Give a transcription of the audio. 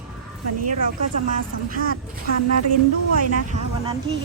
วันนี้เราก็จะมาสัมภาษณ์ควานนรินทร์ด้วยนะคะ วันนั้นที่